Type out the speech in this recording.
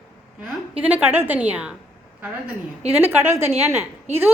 இது என்ன கடல் தண்ணியா? கடல் தண்ணியா? இது என்ன கடல் தண்ணியான்னு? இதுவும்.